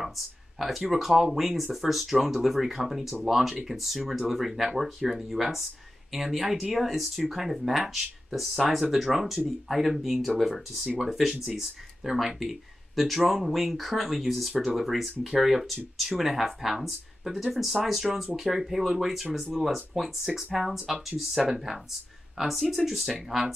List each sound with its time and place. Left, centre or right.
0.6 s speech: centre